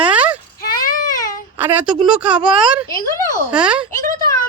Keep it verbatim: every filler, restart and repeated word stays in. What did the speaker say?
হ্যাঁ। হ্যাঁ। আর এতগুলো খাবার? এগুলো? হ্যাঁ। এগুলো তো।